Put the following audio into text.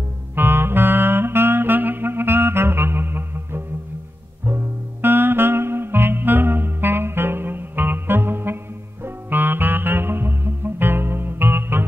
(no speech)